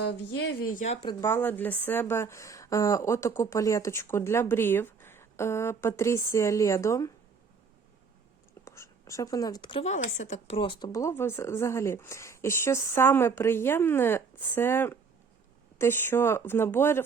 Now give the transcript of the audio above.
В Єві я придбала для себе отаку палеточку для брів Патрісія Ледо. Боже, щоб вона відкривалася так просто, було б взагалі. І що саме приємне, це те, що в набор.